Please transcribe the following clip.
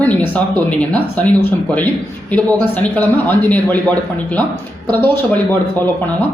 நீங்கள் சாப்பிட்டு வந்தீங்கன்னா சனி தோஷம் குறையும். இது போக சனிக்கிழமை ஆஞ்சநேயர் வழிபாடு பண்ணிக்கலாம், பிரதோஷ வழிபாடு ஃபாலோ பண்ணலாம்.